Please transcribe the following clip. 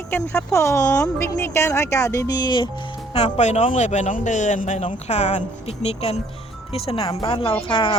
กันครับผมปิกนิกกันอากาศดีๆอ่ะปล่อยน้องเลยปล่อยน้องเดินปล่อยน้องคลานปิกนิกกันที่สนามบ้านเราค่ะ